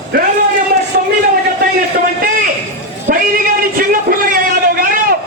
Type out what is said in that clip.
డ్రాలో నెంబర్ 9వ జత అయినటువంటి పైనిగాని చిన్న పుల్లయ్య యాదవ్ గారు.